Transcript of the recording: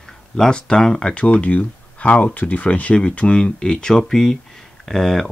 Last time I told you how to differentiate between a choppy